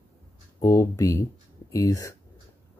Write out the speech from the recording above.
OB is